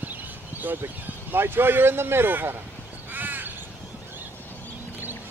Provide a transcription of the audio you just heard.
Make sure you're in the middle, Hannah.